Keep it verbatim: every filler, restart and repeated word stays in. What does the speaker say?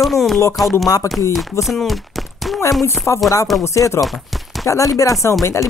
Num local do mapa que, que você não, não é muito favorável pra você, tropa. Já dá liberação, bem, dá